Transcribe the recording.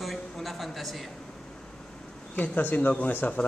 Soy una fantasía. ¿Qué está haciendo con esa frase?